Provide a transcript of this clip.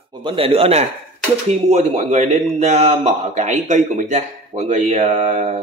Một vấn đề nữa là trước khi mua thì mọi người nên mở cái cây của mình ra, mọi người.